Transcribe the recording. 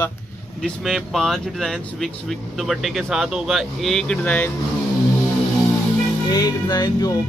जिसमें 5 design Vicks दुपट्टे के साथ होगा। एक डिज़ाइन जो।